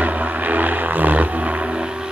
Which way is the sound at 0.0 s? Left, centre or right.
Right.